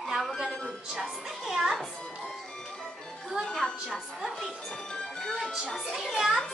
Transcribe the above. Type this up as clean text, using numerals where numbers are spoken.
Now we're going to move just the hands. Good, now just the feet. Good, just the hands.